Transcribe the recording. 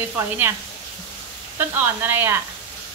ฝอยๆเนี่ย ต้นอ่อนอะไรอ่ะ